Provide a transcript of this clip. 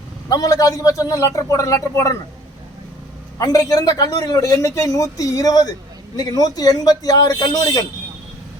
நம்மளுக்கு அதிகபட்சம் லெட்டர் போடுறேன் லெட்டர் போடுறேன்னு. அன்றைக்கு இருந்த கல்லூரிகளோட எண்ணிக்கை 120, இன்னைக்கு 186 கல்லூரிகள்.